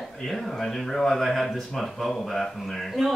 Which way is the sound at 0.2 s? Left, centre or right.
Centre.